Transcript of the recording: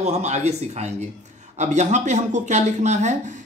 वो हम आगे सिखाएंगे। अब यहाँ पे हमको क्या लिखना है?